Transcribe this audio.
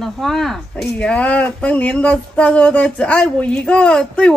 的话。哎呀，当年他说他只爱我一个，对我。